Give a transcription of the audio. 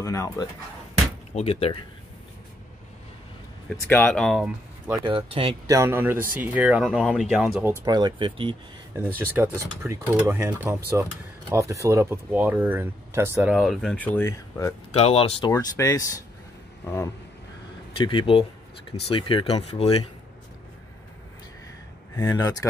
Out, but we'll get there. It's got like a tank down under the seat here. I don't know how many gallons it holds, probably like 50. And it's just got this pretty cool little hand pump, so I'll have to fill it up with water and test that out eventually. But got a lot of storage space. Two people can sleep here comfortably. And it's got